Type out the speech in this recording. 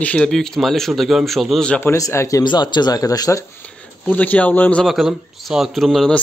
Dişi de büyük ihtimalle şurada görmüş olduğunuz Japones erkeğimize atacağız arkadaşlar. Buradaki yavrularımıza bakalım. Sağlık durumları nasıl?